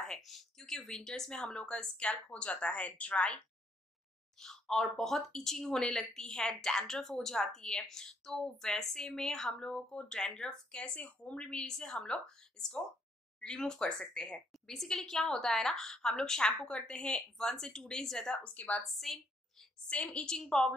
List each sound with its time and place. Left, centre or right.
0.0 s speech: centre; by 3.3 s left
4.4 s speech: centre
18.4 s a woman's voice: left
18.9 s a woman's voice: centre
19.9 s speech: left